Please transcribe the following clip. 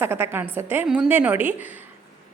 ಸಖತ್ತಾಗಿ ಕಾಣಿಸುತ್ತೆ. ಮುಂದೆ ನೋಡಿ.